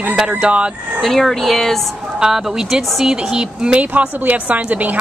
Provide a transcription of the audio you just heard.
Even better dog than he already is. But we did see that he may possibly have signs of being